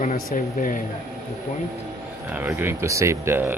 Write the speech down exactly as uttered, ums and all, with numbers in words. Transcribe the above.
Gonna save the, the point. Uh, we're going to save the.